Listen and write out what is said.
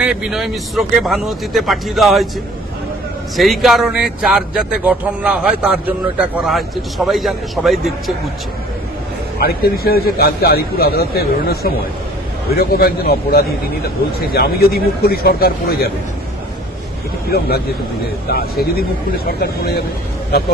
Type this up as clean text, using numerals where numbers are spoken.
বিনয় মিশ্রকে ভানুমতিতে পাঠিয়ে দেওয়া হয়েছে, সেই কারণে চার্জ যাতে গঠন না হয় তার জন্য এটা করা হয়েছে। এটা সবাই জানে, সবাই দেখছে, বুঝছে। আরেকটা বিষয় হচ্ছে, কালকে আলিপুর আদালত থেকে বেরোনোর সময় ওইরকম একজন অপরাধী তিনি এটা বলছেন যে আমি যদি মুখ খুলি সরকার পড়ে যাবে। এটা কিরকম লাগছে একটু বুঝে? তা সে যদি মুখ খুলে সরকার পড়ে যাবে, তারপর।